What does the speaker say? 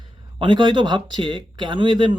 অনেকে হয়তো ভাবছে কেন এদের।